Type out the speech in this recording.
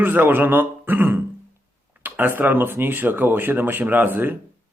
Już założono astral mocniejszy około 7-8 razy.